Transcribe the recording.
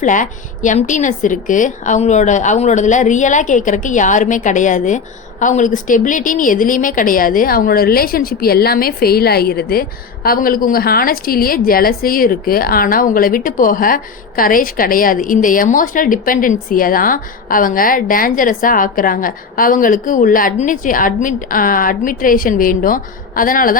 Emptiness இருக்குது. அவங்களோடதுல ரியலாக கேட்குறக்கு யாருமே கிடையாது. அவங்களுக்கு ஸ்டெபிலிட்டின்னு எதுலேயுமே கிடையாது. அவங்களோட ரிலேஷன்ஷிப் எல்லாமே ஃபெயில் ஆகிருது. அவங்களுக்கு உங்கள் ஹானஸ்டிலேயே ஜெலஸியும் இருக்குது. ஆனால் உங்களை விட்டு போக கரேஜ் கிடையாது. இந்த எமோஷ்னல் டிபெண்டன்சியை தான் அவங்க டேஞ்சரஸாக ஆக்குறாங்க. அவங்களுக்கு உள்ள அட்மிட்ரேஷன் வேண்டும். அதனால தான்.